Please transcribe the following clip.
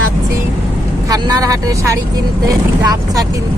যাচ্ছি খান্নার হাটে শাড়ি কিনতে, গামছা কিনতে।